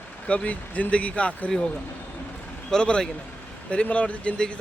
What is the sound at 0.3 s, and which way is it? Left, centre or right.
Speech, centre.